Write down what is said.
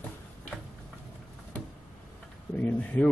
Bring in here.